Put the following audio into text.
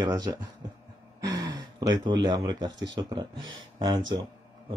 رجاء، الله يطول لي عمرك أختي، شكرا. ها أنتم.